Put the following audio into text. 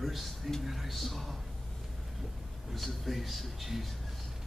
First thing that I saw was the face of Jesus.